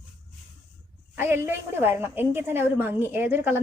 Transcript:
ആ യെല്ലോയും കൂടി വരണം, എങ്കിൽ തന്നെ ഒരു ഭംഗി. ഏതൊരു കളർ.